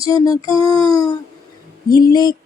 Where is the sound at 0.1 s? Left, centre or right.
Centre.